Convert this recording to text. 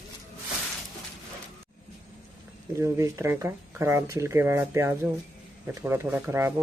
जो भी इस तरह का खराब छिलके वाला प्याज हो या थोड़ा थोड़ा खराब हो।